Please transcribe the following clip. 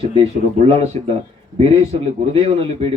ಸಿದ್ದೇಶ್ವರ, ಬುಳ್ಳಾಣ ಸಿದ್ಧ, ಬೀರೇಶ್ವರಲ್ಲಿ ಗುರುದೇವನಲ್ಲಿ ಬೇಡಿ.